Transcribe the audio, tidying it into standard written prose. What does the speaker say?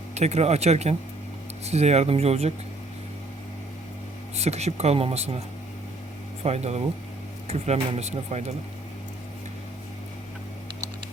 Tekrar açarken size yardımcı olacak. Sıkışıp kalmamasına faydalı bu. Küflenmemesine faydalı.